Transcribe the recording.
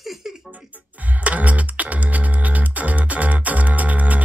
(no speech)